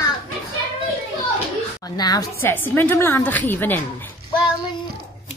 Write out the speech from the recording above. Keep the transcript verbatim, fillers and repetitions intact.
O, nawr te, sut mae'n dod mlaen 'da chi fan hyn? Wel, mae'n.